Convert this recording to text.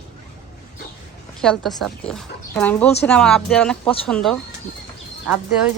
খেলতেছে আবদিয়া। আমি বলছি না আমার আবদিয়ার অনেক পছন্দ। আবদিয়া ওই।